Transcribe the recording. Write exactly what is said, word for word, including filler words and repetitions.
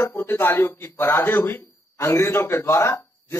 पुर्तगालियों की पराजय हुई अंग्रेजों के द्वारा।